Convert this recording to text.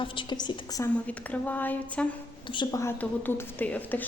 Шкафчики всі так само відкриваються. Дуже багато отут в тих.